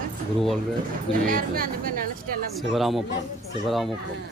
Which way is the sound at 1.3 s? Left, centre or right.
Right.